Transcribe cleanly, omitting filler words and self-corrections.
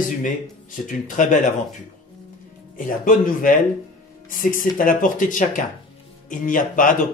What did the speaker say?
Résumé, c'est une très belle aventure. Et la bonne nouvelle, c'est que c'est à la portée de chacun. Il n'y a pas.